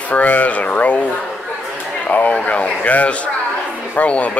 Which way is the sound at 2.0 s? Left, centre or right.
Left.